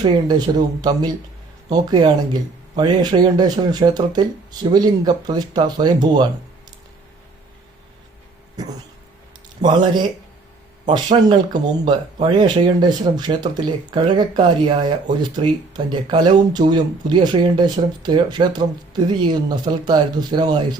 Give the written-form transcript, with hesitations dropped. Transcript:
ശ്രീകണ്ഠേശ്വരവും തമ്മിൽ നോക്കുകയാണെങ്കിൽ പഴയ ശ്രീകണ്ഠേശ്വരം ക്ഷേത്രത്തിൽ ശിവലിംഗ പ്രതിഷ്ഠ സ്വയംഭൂവാണ്. വളരെ വർഷങ്ങൾക്ക് മുമ്പ് പഴയ ശ്രീകണ്ഠേശ്വരം ക്ഷേത്രത്തിലെ കഴകക്കാരിയായ ഒരു സ്ത്രീ തന്റെ കലവും ചൂലും പുതിയ ശ്രീകണ്ഠേശ്വരം ക്ഷേത്രം സ്ഥിതി ചെയ്യുന്ന സ്ഥലത്തായിരുന്നു സ്ഥിരമായി.